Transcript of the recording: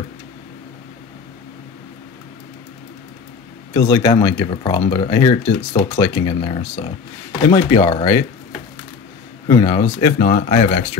Feels like that might give a problem, but I hear it still clicking in there, so it might be all right. Who knows? If not, I have extra.